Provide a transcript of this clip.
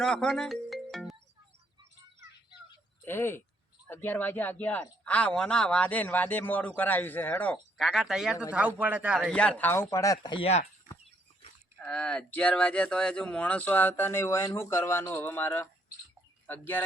રાખો ને. એ 11 વાગ્યા, 11. આ ઓના વાદે ને વાદે મોડું કરાયું છે, હેડો. કાકા, તૈયાર તો થવું પડે તારે. તૈયાર થાવું પડે, તૈયાર. હા, 11 વાગે તો હજુ માણસો આવતા નહીં હોય ને શું કરવાનું હવે મારે? 11.